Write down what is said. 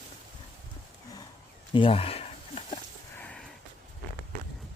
Ya.